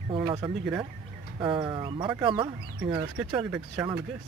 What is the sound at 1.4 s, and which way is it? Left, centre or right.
Speech, right.